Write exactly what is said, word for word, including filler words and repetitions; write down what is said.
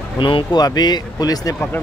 उन्होंने अभी पुलिस ने पकड़।